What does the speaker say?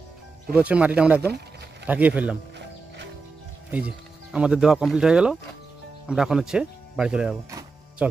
পুরো হচ্ছে মাটিটা আমরা একদম ঢাকিয়ে ফেললাম। এই যে আমাদের দেওয়া কমপ্লিট হয়ে গেল, আমরা এখন হচ্ছে বাড়ি চলে যাবো। চল।